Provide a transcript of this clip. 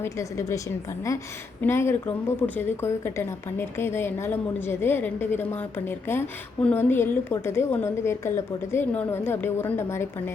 வீட்டில் செலிப்ரேஷன் பண்ணேன். விநாயகருக்கு ரொம்ப பிடிச்சது கொழுக்கட்டை நான் பண்ணியிருக்கேன். ஏதோ என்னால் முடிஞ்சது ரெண்டு விதமாக பண்ணியிருக்கேன். ஒன்று வந்து எள் போட்டது, ஒன்று வந்து வேர்க்கடலை போட்டது, இன்னொன்று வந்து அப்படியே உருண்டை மாதிரி பண்ணியிருக்கேன்.